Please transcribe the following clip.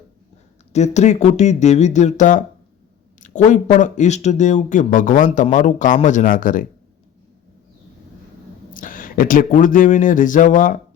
33 કોટી દેવી દેવતા, કોઈ પણ ઈષ્ટદેવ કે ભગવાન તમારું કામ જ ના કરે. એટલે કુળદેવીને રીઝવવા.